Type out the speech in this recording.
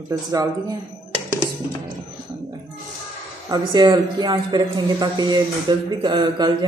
Noodles डाल दिए हैं। अब इसे हल्की आंच पे रखेंगे ताकि ये नूडल्स भी गल जाए।